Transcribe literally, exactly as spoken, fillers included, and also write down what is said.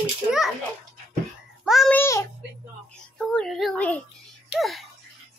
Mommy!